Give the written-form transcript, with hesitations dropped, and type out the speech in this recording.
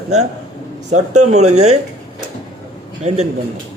என்ன? சட்டம் ஒழுங்கை மெயின்டைன் பண்ணணும்.